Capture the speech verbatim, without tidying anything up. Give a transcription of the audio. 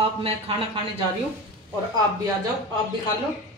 अब मैं खाना खाने जा रही हूँ और आप भी आ जाओ, आप भी खा लो।